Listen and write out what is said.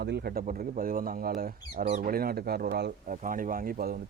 மதில் கட்டப்பட்டிருக்கு. இப்போ அது வந்து அங்கால யாரோ ஒரு வெளிநாட்டுக்காரர் ஒரு ஆள் காணி வாங்கி இப்போ அது வந்து.